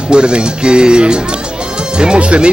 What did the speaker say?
Recuerden que hemos tenido